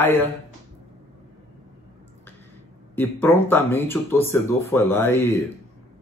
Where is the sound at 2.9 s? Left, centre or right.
Centre.